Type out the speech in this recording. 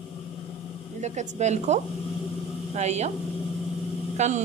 الا كتبان لكم ها هي.